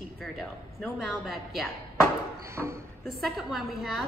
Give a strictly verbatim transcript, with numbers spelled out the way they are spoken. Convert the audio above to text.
Verdot. No Malbec yet. The second wine we have